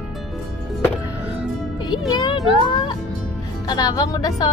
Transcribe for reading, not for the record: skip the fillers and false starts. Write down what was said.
Iya, dua. Karena abang udah.